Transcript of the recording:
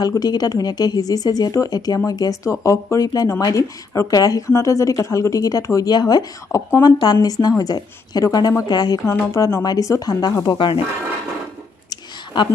কঁঠাল গুটিকেইটা ধুনীয়াকৈ সিজিছে যিহেতু, এতিয়া মই গেছটো অফ কৰি পেলাই নমাই দিম। আৰু কেৰাহীখনতে যদি কঁঠাল গুটিকেইটা থৈ দিয়া হয়, অকণমান টান নিচিনা হৈ যায়, সেইটো কাৰণে মই কেৰাহীখনৰ পৰা নমাই দিছোঁ ঠাণ্ডা হ'বৰ কাৰণে।